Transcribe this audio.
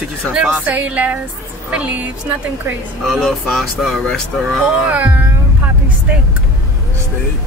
Little Say Less, Philippe's, nothing crazy. A little 5-star restaurant. Or Poppy Steak. Steak.